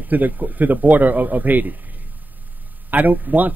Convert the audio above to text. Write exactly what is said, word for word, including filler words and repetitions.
To the to the border of, of Haiti. I don't want.